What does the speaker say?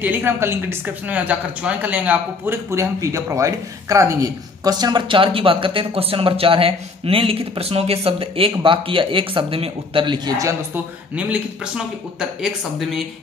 Telegram का link description में जाकर ज्वाइन कर लेंगे, आपको पूरे पूरे हम PDF provide करा देंगे। क्वेश्चन नंबर 4 की बात करते हैं तो क्वेश्चन नंबर 4 है, निम्नलिखित प्रश्नों के शब्द एक वाक्य या एक शब्द में उत्तर लिखिए। जी हाँ दोस्तों, निम्नलिखित प्रश्नों के उत्तर एक शब्द में।